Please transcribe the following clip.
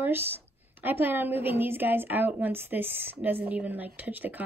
I plan on moving these guys out once this doesn't even like touch the